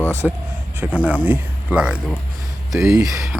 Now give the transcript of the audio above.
আছে, সেখানে আমি লাগাই দেবো। তো এই।